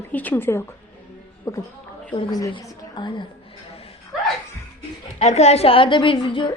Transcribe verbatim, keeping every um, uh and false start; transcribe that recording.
Hiç kimse yok. Bakın şöyle gözüküyor. Aynen. Arkadaşlar, arada bir video.